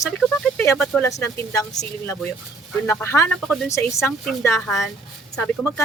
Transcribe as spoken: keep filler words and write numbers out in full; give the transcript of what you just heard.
Sabi ko, bakit kaya ba't wala silang tindang siling labuyo? Doon nakahanap ako dun sa isang tindahan. Sabi ko, magkano